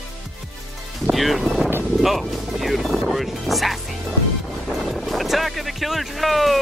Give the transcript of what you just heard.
Beautiful. Oh, beautiful, gorgeous. Sassy. Attack of the Killer Drone!